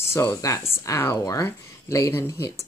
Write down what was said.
So that's our latent heat.